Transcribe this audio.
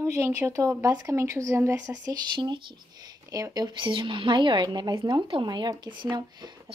Então, gente, eu tô basicamente usando essa cestinha aqui. Eu preciso de uma maior, né? Mas não tão maior, porque senão as